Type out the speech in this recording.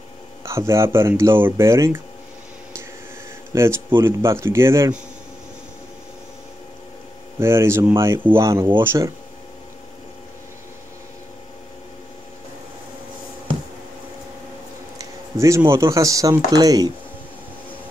at the upper and lower bearing. Let's pull it back together. There is my one washer. This motor has some play.